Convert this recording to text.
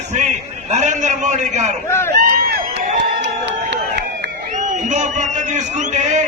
శ్రీ నరేంద్ర మోడీ గారు. ఇంకో పక్క తీసుకుంటే.